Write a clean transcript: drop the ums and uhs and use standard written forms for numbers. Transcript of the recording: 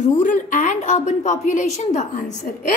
Rural and urban population? The answer